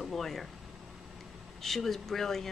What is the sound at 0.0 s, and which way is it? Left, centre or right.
Speech, centre.